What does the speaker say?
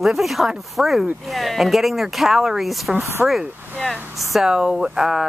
Living on fruit and getting their calories from fruit. Yeah. So